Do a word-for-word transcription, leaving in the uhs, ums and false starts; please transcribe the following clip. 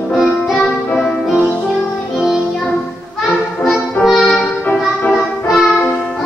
Į dangų žiūrėjo. Kvak, kvak, kvak, kvak, kvak, kvak.